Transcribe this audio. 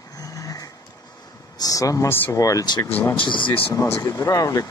Самосвальчик. Значит, здесь у нас гидравлика.